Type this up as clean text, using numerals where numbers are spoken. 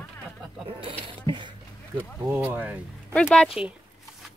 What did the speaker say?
Good boy. Where's Bachi?